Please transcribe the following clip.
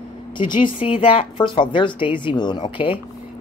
Did you see that? First of all, there's Daisy Moon, okay?